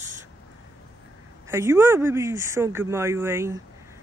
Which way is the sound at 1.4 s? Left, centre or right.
Centre.